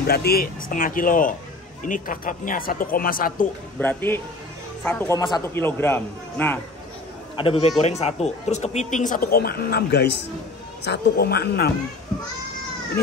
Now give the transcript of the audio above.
Berarti setengah kilo. Ini kakapnya 1,1, berarti 1,1 kilogram. Nah, ada bebek goreng 1, terus kepiting 1,6 guys. 1,6. Ini.